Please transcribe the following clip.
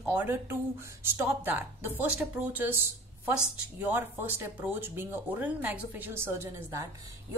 Order to stop that, the first approach is, your first approach being an oral maxillofacial surgeon is that